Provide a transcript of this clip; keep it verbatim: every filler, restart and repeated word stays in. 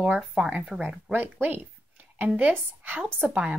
Or far infrared wave. And this helps the biome.